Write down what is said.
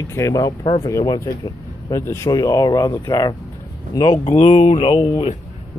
Came out perfect. I want to take a minute to show you all around the car. No glue, no.